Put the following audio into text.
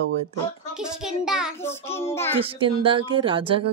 हुए थे। किष्किंधा। किष्किंधा के राजा का।